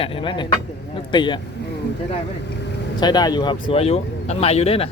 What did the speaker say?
เห็นไหมเนี่ยลูกติอ่ะ ใช้ได้ไหม ใช้ได้อยู่ครับ สวยอยู่อันใหม่อยู่ด้วยนะ